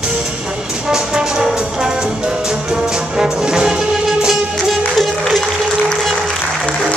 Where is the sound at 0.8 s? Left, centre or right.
Centre.